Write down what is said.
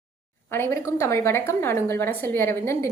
அனைவருக்கும் தமிழ் வணக்கம். நான் உங்கள் வனசெல்வி அரவிந்தன்.